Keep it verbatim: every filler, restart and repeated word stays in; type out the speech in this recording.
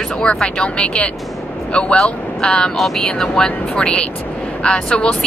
Or if I don't make it, oh well, um, I'll be in the one forty-eight. Uh, so we'll see.